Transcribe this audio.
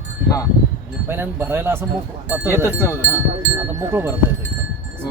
म्हणजे पहिल्यांदा भरायला असं मोकळं पातळ जायचं. येतच नव्हतं. आता मोकळं भरता येतं एकदम.